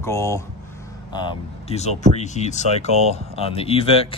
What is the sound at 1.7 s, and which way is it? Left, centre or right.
Speech, left.